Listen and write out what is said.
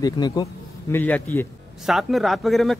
देखने को मिल जाती है। साथ में रात वगैरह में।